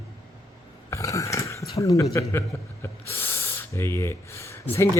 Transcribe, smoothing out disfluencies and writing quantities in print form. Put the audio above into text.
참는 거지. 예, 예. 생계.